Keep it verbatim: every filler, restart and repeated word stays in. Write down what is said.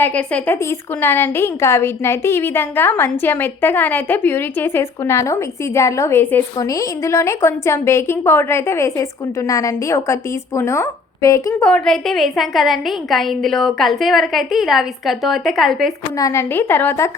Packets అయితే తీసుకున్నానండి. ఇంకా వీటిని అయితే ఈ విధంగా మంచిగా మెత్తగానైతే ప్యూరీ చేసేసుకున్నాను. మిక్సీ జార్లో వేసేసుకొని ఇందులోనే కొంచెం బేకింగ్ పౌడర్ అయితే వేసేసుకుంటున్నానండి, ఒక tea spoon baking powder అయితే వేసాం కదండి. ఇంకా ఇందులో కలిసే వరకు అయితే ఇలా విస్కర్తో అయితే కలిపేసుకున్నానండి. తర్వాత.